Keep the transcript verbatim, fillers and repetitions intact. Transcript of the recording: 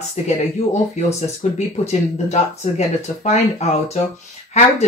Together. You Ophiuchus could be putting the dots together to find out uh, how did.